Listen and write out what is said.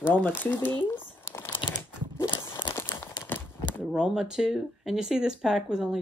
Roma 2 beans. Oops. The Roma 2. And you see this pack was only